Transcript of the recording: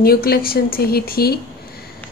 New collection से ही थी।